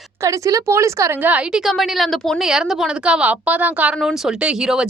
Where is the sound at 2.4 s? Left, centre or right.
Centre.